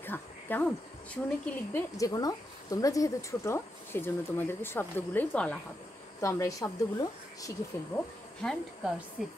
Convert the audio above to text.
কেমন শুনে কি লিখবে? যে কোনো, তোমরা যেহেতু ছোট সেজন্য তোমাদেরকে শব্দগুলোই বলা হবে। তো আমরা এই শব্দগুলো শিখে ফেলবো। হ্যান্ডকারচিফ।